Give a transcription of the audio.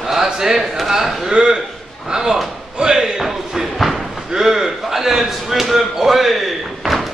That's it. Good. Come on. Oi, okay. Good. Balance, rhythm. Oi.